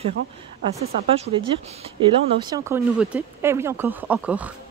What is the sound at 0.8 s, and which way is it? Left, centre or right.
Speech, centre.